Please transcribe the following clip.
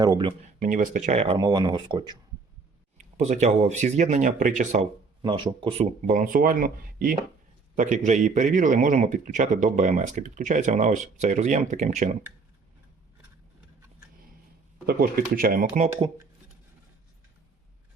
Роблю. Мені вистачає армованого скотчу. Позатягував всі з'єднання, причесав нашу косу балансувальну і, так як вже її перевірили, можемо підключати до БМС. Підключається вона ось в цей роз'єм таким чином. Також підключаємо кнопку.